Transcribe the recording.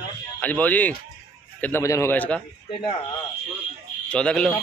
हाँ जी बाबू जी, कितना वजन होगा इसका? 14 किलो।